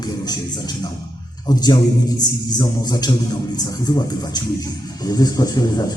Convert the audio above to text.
Dopiero się zaczynał. Oddziały milicji i ZOMO zaczęły na ulicach wyłapywać ludzi. Wyskoczyły.